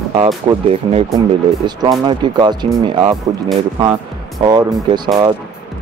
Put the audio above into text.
आपको देखने को मिले। इस ड्रामा की कास्टिंग में आपको जुनैद खान और उनके साथ।